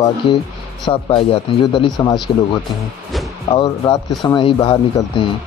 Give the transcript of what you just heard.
के साथ पाए जाते हैं, जो दलित समाज के लोग होते हैं और रात के समय ही बाहर निकलते हैं।